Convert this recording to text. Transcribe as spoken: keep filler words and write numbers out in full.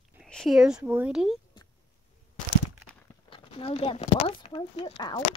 Here's Woody. Now get Buzz Lightyear out.